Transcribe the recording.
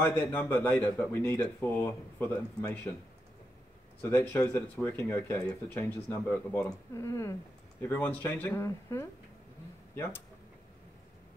Hide that number later, but we need it for the information. So that shows that it's working okay if it changes number at the bottom. Everyone's changing? Mm-hmm. Yeah?